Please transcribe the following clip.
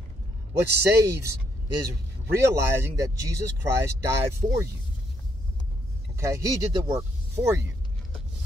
What saves is realizing that Jesus Christ died for you. Okay? He did the work for you.